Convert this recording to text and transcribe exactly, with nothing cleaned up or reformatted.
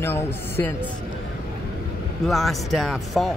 Know, since last uh, fall.